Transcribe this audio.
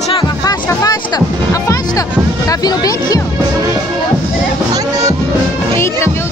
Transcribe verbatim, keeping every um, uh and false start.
Thiago, afasta, afasta, afasta. Tá vindo bem aqui, ó. Eita, meu